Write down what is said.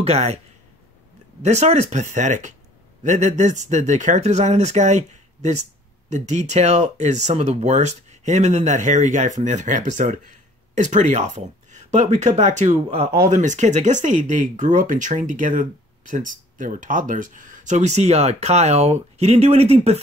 Guy, this art is pathetic. The character design on this guy, the detail is some of the worst. Him and then that hairy guy from the other episode is pretty awful. But we cut back to all them as kids. I guess they grew up and trained together since they were toddlers. So we see Kyle. He didn't do anything pathetic.